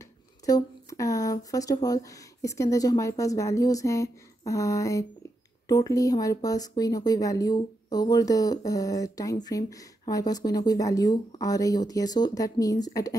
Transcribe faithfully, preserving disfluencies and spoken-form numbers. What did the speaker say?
So first of all, इसके अंदर जो हमारे पास वैल्यूज़ हैं, टोटली uh, हमारे पास कोई ना कोई value over the time frame हमारे पास कोई ना कोई वैल्यू आ रही होती है। So that means at.